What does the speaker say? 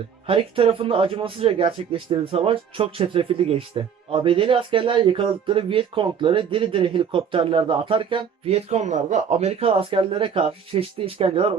Her iki tarafın da acımasızca gerçekleştirdiği savaş çok çetrefilli geçti. ABD'li askerler yakaladıkları Vietcong'ları diri diri helikopterlerde atarken Vietcong'lar da Amerikalı askerlere karşı çeşitli işkenceler